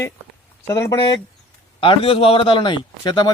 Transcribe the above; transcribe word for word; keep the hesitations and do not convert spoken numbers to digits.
साधारणपणे एक आठ दिवस वावरात आलो नाही शेतामध्ये.